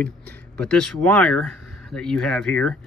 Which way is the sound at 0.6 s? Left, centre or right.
Centre.